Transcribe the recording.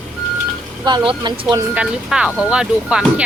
ว่ารถมันชนกันหรือเปล่า เพราะว่าดูความแค